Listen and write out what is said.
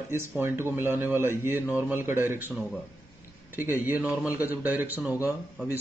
इस पॉइंट को मिलाने वाला ये नॉर्मल का डायरेक्शन होगा, ठीक है। ये नॉर्मल का जब डायरेक्शन होगा, अब।